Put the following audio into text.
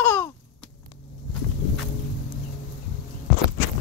(no speech)